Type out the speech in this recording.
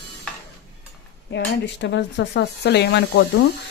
ఏమైనా డిస్టర్బెన్సెస్ అస్సలు ఏమనుకోవద్దు.